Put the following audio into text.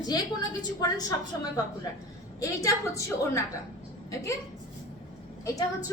যে কোনো কিছু পরেন সবসময় পপুলার। এইটা হচ্ছে ওড়নাটা, ওকে, এটা হচ্ছে।